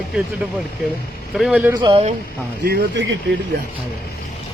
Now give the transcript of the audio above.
വെച്ചിട്ട് പഠിക്കാണ്. ഇത്രയും വലിയൊരു സാധനം ജീവിതത്തിൽ കിട്ടിയിട്ടില്ല.